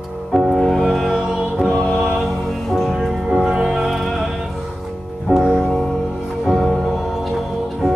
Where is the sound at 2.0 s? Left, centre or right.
Centre.